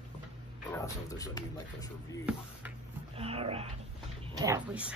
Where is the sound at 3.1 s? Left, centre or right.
Centre.